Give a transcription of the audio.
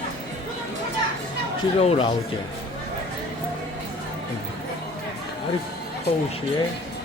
찌저우 라오제 하리커우시의.